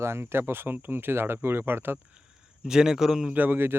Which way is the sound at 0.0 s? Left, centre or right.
Right.